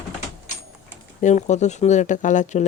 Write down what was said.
দেখুন কত সুন্দর একটা কালার চলে।